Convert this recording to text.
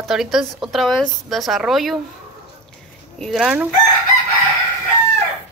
Ahorita es otra vez desarrollo y grano.